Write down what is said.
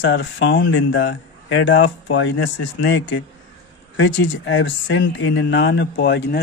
Are found in the head of poisonous snake, which is absent in non-poisonous.